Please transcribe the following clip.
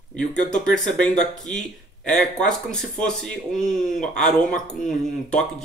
E o que eu estou percebendo aqui é quase como se fosse um aroma com um toque de